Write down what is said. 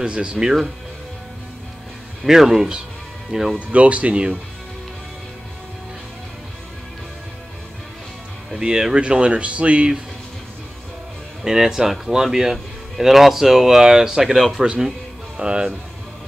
What is this, mirror? Mirror moves, you know, with Ghost in You. The original inner sleeve, and that's on Columbia. And then also Psychedelic Furs.